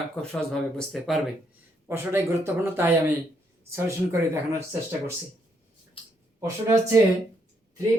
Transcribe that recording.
খুব সহজভাবে বুঝতে পারবে। প্রশ্নটাই গুরুত্বপূর্ণ, তাই আমি সলিউশন করে দেখানোর চেষ্টা করছি। প্রশ্নটা হচ্ছে 3।